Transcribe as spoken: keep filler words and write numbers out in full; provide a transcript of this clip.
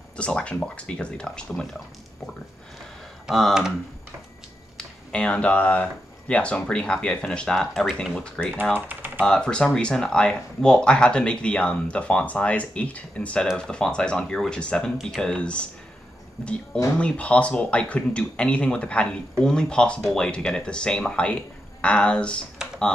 The selection box because they touch the window border. Um, and uh, yeah, so I'm pretty happy I finished that. Everything looks great now. Uh, for some reason, I, well, I had to make the, um, the font size eight instead of the font size on here, which is seven, because the only possible, I couldn't do anything with the padding. The only possible way to get it the same height as